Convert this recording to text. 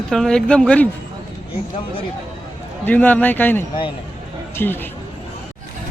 मित्रांनो, एकदम गरीब. एकदम गरीब. देणार नाही, काही नाही. नाही नाही. ठीक आहे.